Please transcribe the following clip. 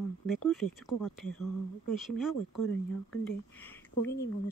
메꿀 수 있을 것 같아서 열심히 하고 있거든요. 근데 고객님이 오늘